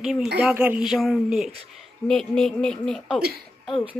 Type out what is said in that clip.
Give me, y'all got these own nicks. Nick, nick, nick, nick. Oh, oh.